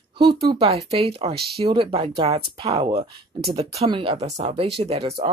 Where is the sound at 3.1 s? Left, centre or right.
Right.